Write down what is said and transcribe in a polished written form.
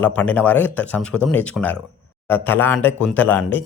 అలా పండిన వారే సంస్కృతం నేర్చుకున్నారు. తల అంటే కుంతల అండి.